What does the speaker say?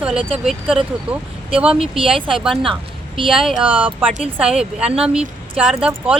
वाल्याचा weight करत होतो, तेव्हा मी PI साहेबांना, PI Patil साहेब यांना मी चारदा कॉल.